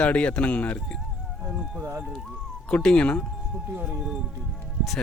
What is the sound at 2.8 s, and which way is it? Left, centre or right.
Speech, centre.